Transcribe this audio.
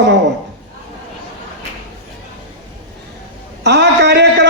હોત. આ કાર્યક્રમ.